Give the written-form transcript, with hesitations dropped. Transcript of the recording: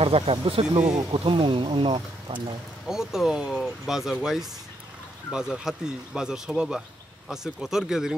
Harjakha bwswk luku kuthumung wngno panda. Omo to bazar wise, bazar hati, bazar soba ba aswk kotor gathering.